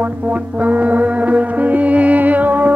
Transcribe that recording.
Earth.